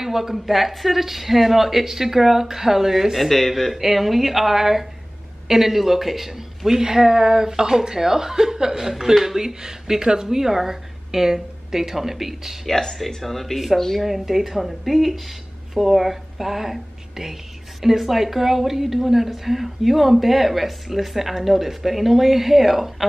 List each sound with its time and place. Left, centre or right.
0.0 s a woman's voice: centre
3.3 s speech: centre
3.7 s a woman's voice: centre
12.6 s a woman's voice: centre
14.0 s a woman's voice: centre